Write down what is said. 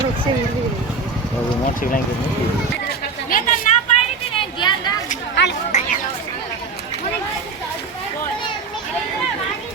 હવે મોટરસાઇકલ મૂકી. મેં તને ના પાડી હતી ને, ધ્યાન રાખ.